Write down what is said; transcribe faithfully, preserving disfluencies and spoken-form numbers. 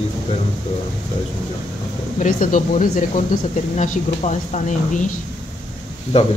Sperăm să, să ajungem acolo. Vrei să doborâți recordul, să terminați și grupa asta neînvinși? Da.